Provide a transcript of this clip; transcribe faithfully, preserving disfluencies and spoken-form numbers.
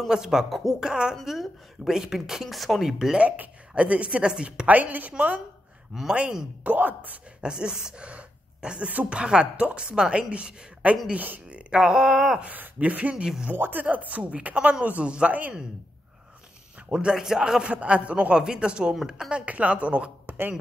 Irgendwas über Coca-Handel? Über ich bin King Sonny Black? Alter, ist dir das nicht peinlich, Mann? Mein Gott, das ist, das ist so paradox, Mann. Eigentlich, eigentlich, ah, mir fehlen die Worte dazu. Wie kann man nur so sein? Und der Arafat hat auch noch erwähnt, dass du auch mit anderen Clans auch noch abhängen.